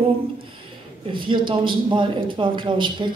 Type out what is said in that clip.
4000 Mal etwa Klaus Beck.